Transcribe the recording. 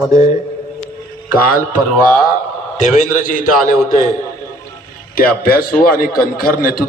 मध्ये काल परवा देवेंद्रजी इथं आले होते. ते अभ्यासू आणि कणखर नेतृत्व.